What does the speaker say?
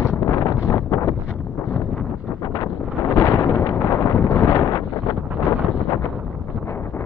(no speech)